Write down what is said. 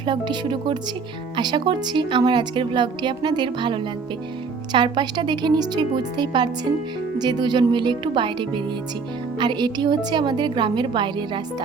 ভ্লগটি শুরু করছি। আশা করছি আমার আজকের ভ্লগটি আপনাদের ভালো লাগবে। চারপাশটা দেখে নিশ্চয়ই বুঝতেই পারছেন যে দুজন মিলে একটু বাইরে বেরিয়েছি। আর এটি হচ্ছে আমাদের গ্রামের বাইরের রাস্তা।